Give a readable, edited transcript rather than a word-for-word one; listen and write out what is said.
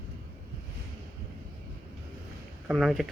กำลังจะ